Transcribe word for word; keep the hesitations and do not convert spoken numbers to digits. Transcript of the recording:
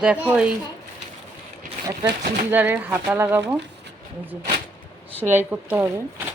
দেখো, এই একটা চুড়িদারের হাতা লাগাবো, এই যে সেলাই করতে হবে।